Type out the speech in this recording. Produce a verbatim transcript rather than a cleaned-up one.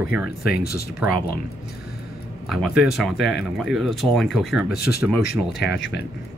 Coherent things is the problem. I want this, I want that, and I want, it's all incoherent, but it's just emotional attachment.